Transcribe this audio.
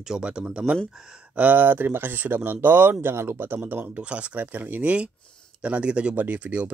Coba teman-teman. Terima kasih sudah menonton. Jangan lupa teman-teman untuk subscribe channel ini. Dan nanti kita jumpa di video.